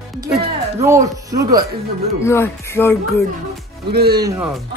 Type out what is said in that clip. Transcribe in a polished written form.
Yeah. It's raw sugar in the middle. That's so good. Look at this one.